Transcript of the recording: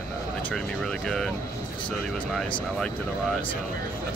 And they treated me really good. The facility was nice, and I liked it a lot. So that's